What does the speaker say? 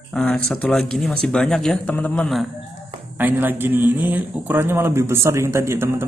Nah, satu lagi ini masih banyak ya teman-teman. Nah, ini lagi nih, ini ukurannya malah lebih besar dari yang tadi ya teman-teman.